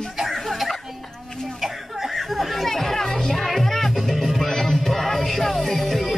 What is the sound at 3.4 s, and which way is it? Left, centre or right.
Music, centre.